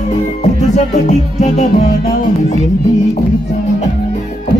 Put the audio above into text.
Photoshop TikTok बनाउला selfie खिचौँला।